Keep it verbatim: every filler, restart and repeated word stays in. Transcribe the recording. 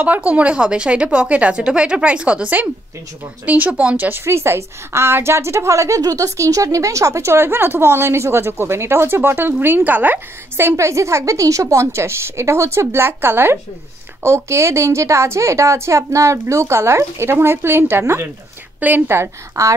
সবার কোমরে হবে, সাইডে পকেট আছে। তো ভাই, এটার প্রাইস কত? সেম তিনশো পঞ্চাশ, ফ্রি সাইজ। আর যার যেটা ভালো লাগবে দ্রুত স্ক্রিনশট নেবেন, শপে চলে আসবেন অথবা অনলাইনে যোগাযোগ করবেন। এটা হচ্ছে bottle green colour, same প্রাইসে থাকবে তিনশো পঞ্চাশ। এটা হচ্ছে black colour. ওকে, দেন যেটা আছে এটা আছে আপনার ব্লু কালার, এটা মনে হয় প্লেনটার না? প্লেনটার। আর।